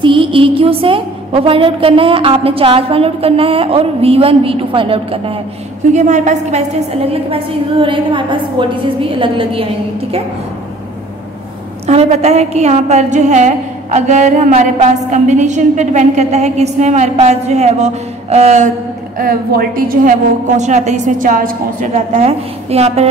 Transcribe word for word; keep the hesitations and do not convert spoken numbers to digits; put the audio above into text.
सी E Q से वो find out करना है आपने, charge find out करना है और V one V two find out करना है। क्योंकि हमारे पास कैपेसिटेंस अलग अलग कैपेसिटी यूज हो रहे हैं तो हमारे पास वोल्टेजेस भी अलग अलग ही आएंगे, ठीक है। हमें पता है कि यहाँ पर जो है अगर हमारे पास कम्बिनेशन पे डिपेंड करता है कि इसमें हमारे पास जो है वो वोल्टेज जो है वो कांस्टेंट आता है, जिसमें चार्ज कांस्टेंट आता है। तो यहाँ पर।